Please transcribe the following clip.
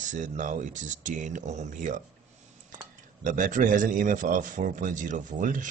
Now it is 10 ohm here. The battery has an EMF of 4.0 volt.